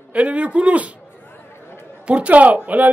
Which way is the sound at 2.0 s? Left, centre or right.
Right.